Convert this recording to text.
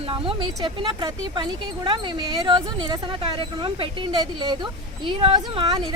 మీరు చెప్పిన ప్రతి పనికి కూడా మేము ఏ రోజు నిరసన కార్యక్రమం పెట్టిండేది లేదు. ఈ రోజు మా